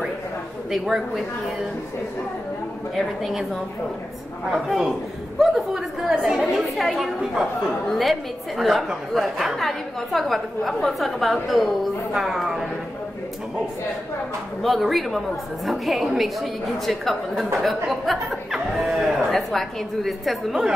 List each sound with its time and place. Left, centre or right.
0.7 s a man's voice: centre
4.5 s a man's voice: centre
14.6 s a woman's voice: centre